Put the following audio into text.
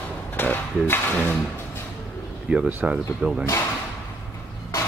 That is in the other side of the building.